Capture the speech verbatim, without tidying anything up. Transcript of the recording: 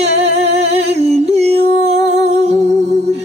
Geliyor.